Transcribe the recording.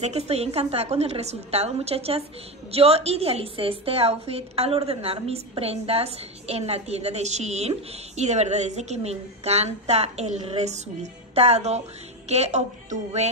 Sé que estoy encantada con el resultado, muchachas. Yo idealicé este outfit al ordenar mis prendas en la tienda de Shein y de verdad es de que me encanta el resultado que obtuve.